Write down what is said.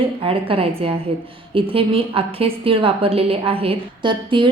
Add करायचे आहेत. इथे मी अख्खेच तीळ वापरलेले आहेत. तर तीळ.